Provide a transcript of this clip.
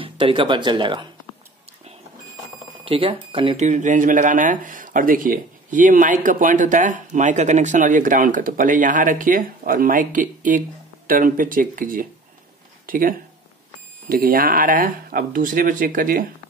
तरीका पता चल जाएगा। ठीक है, कनेक्टिव रेंज में लगाना है। और देखिए ये माइक का पॉइंट होता है, माइक का कनेक्शन, और ये ग्राउंड का। तो पहले यहाँ रखिए और माइक के एक टर्म पे चेक कीजिए। ठीक है, देखिए यहाँ आ रहा है। अब दूसरे पे चेक करिए।